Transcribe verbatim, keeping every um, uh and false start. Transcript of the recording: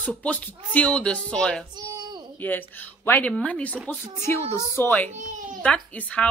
Supposed to till the soil. Yes. Why the man is supposed to till the soil. That is how.